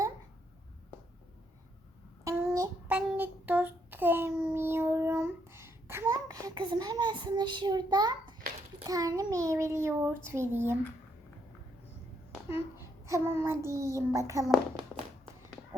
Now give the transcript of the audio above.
Anne, ben de dost sevmiyorum. Tamam kızım, hemen sana şuradan bir tane meyveli yoğurt vereyim. Hı, tamam, hadi yiyeyim bakalım.